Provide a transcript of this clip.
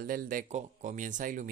Del Deco comienza a iluminar.